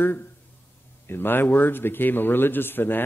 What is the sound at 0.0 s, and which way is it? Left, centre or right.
A man's voice, left.